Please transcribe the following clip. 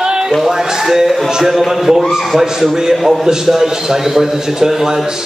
Relax there, gentlemen, boys, face the rear of the stage. Take a breath, it's your turn, lads.